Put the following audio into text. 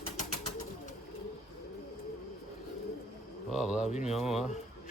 Vallahi bilmiyorum ama.